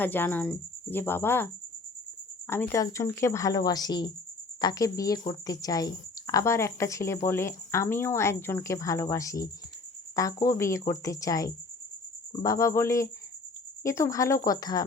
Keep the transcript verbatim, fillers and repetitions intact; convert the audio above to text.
জানান যে, বাবা, আমি তো একজনকে ভালোবাসি, তাকে বিয়ে করতে চাই। আবার একটা ছেলে বলে, আমিও একজনকে ভালোবাসি, তাকেও বিয়ে করতে চাই। বাবা বলে, এ তো ভালো কথা।